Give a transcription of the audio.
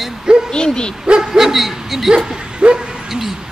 Indy. Indy, Indy, Indy.